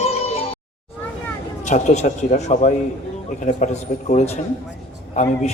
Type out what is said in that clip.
ছাত্রছাত্রীরা সবাই এখানে পার্টিসিপেট করেছেন। আমি।